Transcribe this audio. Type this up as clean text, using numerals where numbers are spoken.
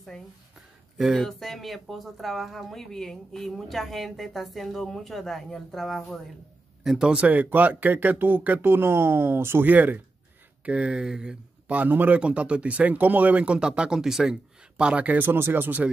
Sí. Yo sé, mi esposo trabaja muy bien y mucha gente está haciendo mucho daño al trabajo de él. Entonces, ¿qué tú nos sugieres? Que para el número de contacto de Ticen, ¿cómo deben contactar con Ticen para que eso no siga sucediendo?